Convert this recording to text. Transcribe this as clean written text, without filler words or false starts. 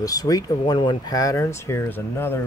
The suite of 1-1 patterns. Here is another